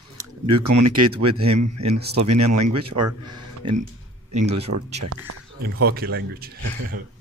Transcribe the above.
Do you communicate with him in Slovenian language or in English or Czech? In hockey language.